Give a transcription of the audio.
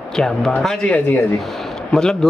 क्या बात। हाँ जी, हाँ जी, हाँ जी। मतलब।